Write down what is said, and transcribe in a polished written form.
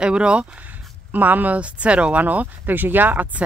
euro mám s dcerou, ano, takže já a dcera.